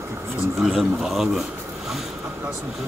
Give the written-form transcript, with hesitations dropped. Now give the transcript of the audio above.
Von Wilhelm Raabe.